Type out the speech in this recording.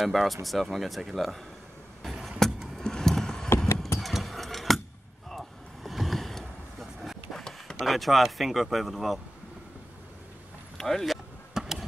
Embarrass myself and I'm going to take a letter. I'm going to try a finger up over the roll.